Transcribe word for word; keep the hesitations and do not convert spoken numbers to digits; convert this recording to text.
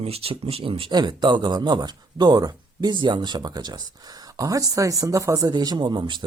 Çıkmış, inmiş. Evet, dalgalanma var. Doğru. Biz yanlışa bakacağız. Ağaç sayısında fazla değişim olmamıştır.